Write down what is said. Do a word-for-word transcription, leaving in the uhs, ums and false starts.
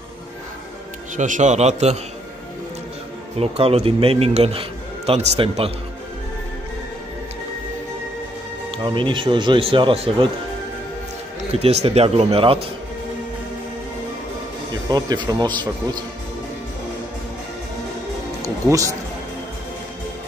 Și așa arată localul din Memmingen, Tanztempel. Am venit și eu joi seara să văd cât este de aglomerat. E foarte frumos făcut, cu gust.